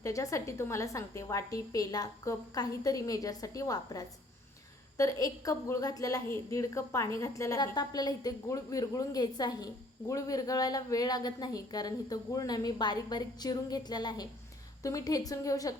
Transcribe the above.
त्याच्यासाठी तुम्हाला सांगते, वाटी, पेला, कप काहीतरी मेजरसाठी वापराच. तर 1 कप गूळ घातलेला आहे, 1.5 कप पाणी घातलेलं आहे. आता आपल्याला इथे गूळ विरघळून घ्यायचा आहे. गूळ विरघळायला वेळ लागत नाही, कारण इथं गूळ ना मी बारीक बारीक चिरून घेतलेला आहे. तुम्ही ठेचून घेऊ शकता.